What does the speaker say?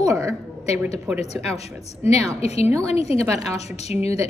Or they were deported to Auschwitz. Now, if you know anything about Auschwitz, you knew that